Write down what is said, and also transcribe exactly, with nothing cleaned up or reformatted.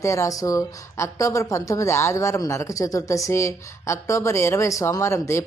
ధన్తేరాసు, October పంతొమ్మిది ఆదివారం Naraka Chaturdashi, October ఇరవై సోమవారం దీప.